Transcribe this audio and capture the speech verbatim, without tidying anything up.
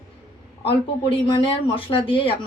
অল্প পরিমাণের মশলা দিয়েই আপনার।